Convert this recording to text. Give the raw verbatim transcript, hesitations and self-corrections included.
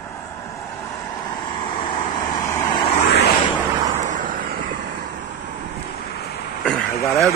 Galera.